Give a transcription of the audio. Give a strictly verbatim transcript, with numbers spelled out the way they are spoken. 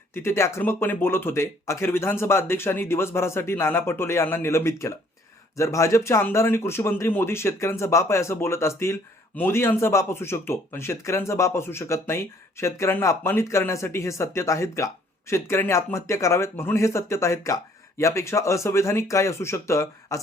तिथे ते आक्रमकपणे बोलत होते. अखेर विधानसभा अध्यक्षांनी दिवसभरासाठी नाना पटोले यांना निलंबित केलं. जर भाजपचे आमदार आणि कृषीमंत्री मोदी शेतकऱ्यांचा बाप आहे असं बोलत असतील, मोदी यांचा बाप असू शकतो पण शेतकऱ्यांचा बाप असू शकत नाही. शेतकऱ्यांना अपमानित करण्यासाठी हे सत्तेत आहेत का? शेतकऱ्यांनी आत्महत्या कराव्यात म्हणून हे सत्तेत आहेत का? यापेक्षा असंवैधानिक काय असू शकतं? असं.